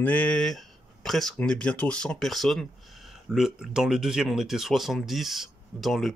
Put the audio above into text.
On est bientôt 100 personnes. Dans le deuxième, on était 70. Dans le